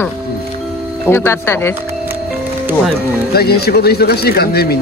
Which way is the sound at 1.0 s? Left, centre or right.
Centre.